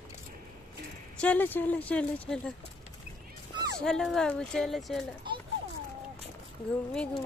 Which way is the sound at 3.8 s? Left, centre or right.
Centre.